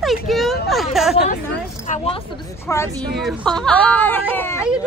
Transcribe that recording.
Thank you. I want to subscribe you. Are you